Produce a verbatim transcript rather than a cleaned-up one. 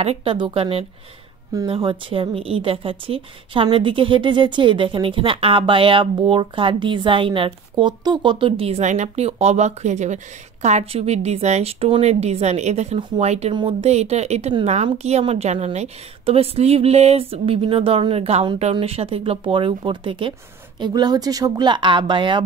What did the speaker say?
আরেকটা দোকানের হচ্ছে আমি ই দেখাচ্ছি, সামনের দিকে হেঁটে যাচ্ছি। এই দেখেন এখানে আবায়া, বোরখা, ডিজাইনার, কত কত ডিজাইন, আপনি অবাক হয়ে যাবেন। কারচুপির ডিজাইন, স্টোনের ডিজাইন। এ দেখেন হোয়াইটের মধ্যে, এটা এটার নাম কি আমার জানা নাই, তবে স্লিভলেস, বিভিন্ন ধরনের গাউন টাউনের সাথে এগুলো পরে উপর থেকে। এগুলা হচ্ছে সবগুলা আবায়া।